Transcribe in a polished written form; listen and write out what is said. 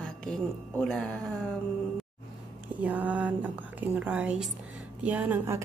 Aking ulam. Yan ang aking rice. Yan ang aking